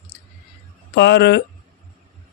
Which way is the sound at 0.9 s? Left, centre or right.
Left.